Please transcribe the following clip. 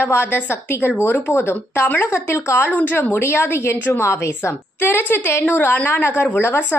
வாத சக்திகள் ஒருபோதும் தமிழகத்தில் காலூன்ற முடியாது என்றும் ஆவேசம். திருச்சி தென்னூர் அண்ணாநகர் உழவர்.